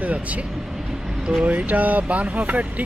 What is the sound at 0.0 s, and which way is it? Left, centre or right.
Speech, right.